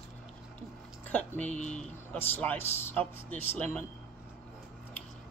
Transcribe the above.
Cut me a slice of this lemon.